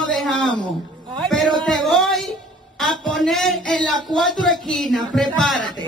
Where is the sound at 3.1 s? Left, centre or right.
Centre.